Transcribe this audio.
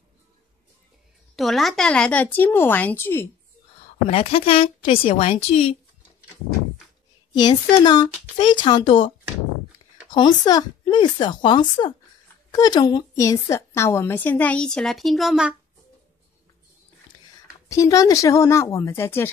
朵拉带来的积木玩具，我们来看看这些玩具，颜色呢非常多，红色、绿色、黄色，各种颜色。那我们现在一起来拼装吧。拼装的时候呢，我们再介绍。